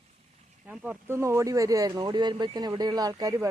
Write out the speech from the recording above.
ഞാൻ പുറത്തുനിന്ന് ഓടി വരുമായിരുന്നു. ഓടി വരുമ്പോഴത്തേന് ഇവിടെയുള്ള ആൾക്കാർ.